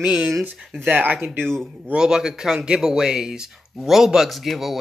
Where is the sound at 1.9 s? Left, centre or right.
Centre.